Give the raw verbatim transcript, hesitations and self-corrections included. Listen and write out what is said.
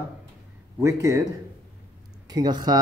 Wicked King Achav.